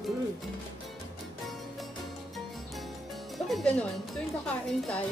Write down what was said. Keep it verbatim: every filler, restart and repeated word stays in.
Mm. Bakit ganun? Tuwing kakain tayo,